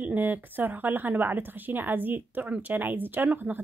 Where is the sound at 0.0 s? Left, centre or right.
Right.